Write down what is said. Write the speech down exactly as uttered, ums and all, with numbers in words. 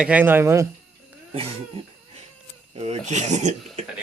แข้งหน่อยมึง โอเค.